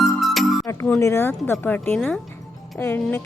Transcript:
ಕಟ್ಕೊಂಡಿರೋ ದಪಾಟಿನ ಎಣ್ಣೆ.